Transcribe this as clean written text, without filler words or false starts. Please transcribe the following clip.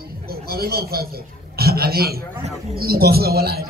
Oh, maame ma nfa fɛ. Ade, nkɔfo ɛwɔ line.